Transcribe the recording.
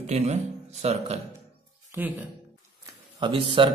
15 में सर्कल, ठीक है। अब इस सर्कल।